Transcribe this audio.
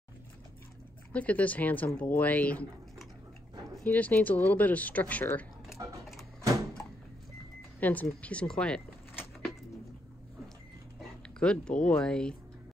Look at this handsome boy. He just needs a little bit of structure and some peace and quiet. Good boy.